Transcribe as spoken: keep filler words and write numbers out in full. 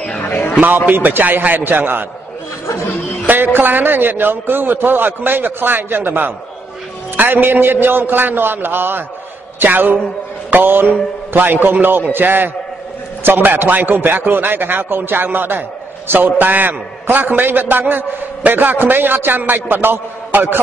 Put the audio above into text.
មកពីបច្ច័យហេតុអញ្ចឹងអត់? ពេលខ្លះណាញាតិញោម គឺវាធ្វើឲ្យក្មេងវាខ្លាចអញ្ចឹងតែហ្មង។ ឯមានញាតិញោមខ្លះនាំល្អ ចៅកូនថ្វាយអង្គមលោកអញ្ចេះ សំបែថ្វាយអង្គមព្រះខ្លួនឯងក៏ហៅកូនចៅមកដែរ សូត្រតាម។ ខ្លះក្មេងវាដឹង ពេលខ្លះក្មេងអត់ចាំបាច់បដោះឲ្យ។